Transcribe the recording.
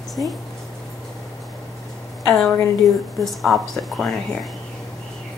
See? And then we're going to do this opposite corner here.